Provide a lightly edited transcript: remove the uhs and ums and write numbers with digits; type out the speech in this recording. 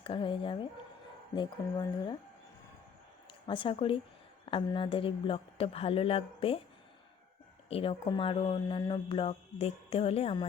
হয়ে যাবে। দেখুন বন্ধুরা, আশা করি আপনাদের এই ব্লগটা ভালো লাগবে। এরকম আরও অন্যান্য ব্লগ দেখতে হলে আমার।